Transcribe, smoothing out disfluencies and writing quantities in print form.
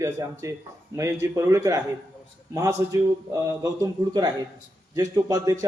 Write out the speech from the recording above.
असे आमचे महेशजी परुळेकर आहेत, महासचिव गौतम खुडकर आहेत, ज्येष्ठ उपाध्यक्ष.